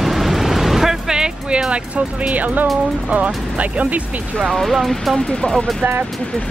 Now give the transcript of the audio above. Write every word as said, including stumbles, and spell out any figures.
Perfect, we're like totally alone, or like on this beach we're all alone. Some people over there, but this is